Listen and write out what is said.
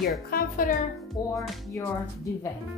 Your comforter or your duvet.